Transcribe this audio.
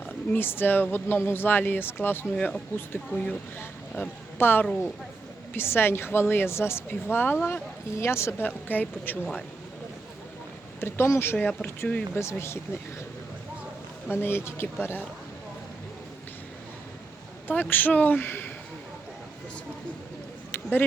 Місце в одному залі з класною акустикою, пару пісень хвали заспівала, і я себе окей почуваю. При тому, що я працюю без вихідних. У мене є тільки перерва. Так що.